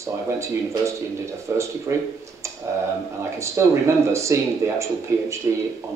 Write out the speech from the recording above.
So I went to university and did a first degree, and I can still remember seeing the actual PhD on